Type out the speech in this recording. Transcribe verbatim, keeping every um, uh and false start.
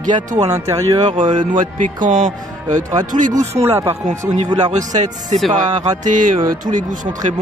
Gâteau à l'intérieur, euh, noix de pécan, euh, ah, tous les goûts sont là par contre. Au niveau de la recette, c'est pas raté, euh, tous les goûts sont très bons.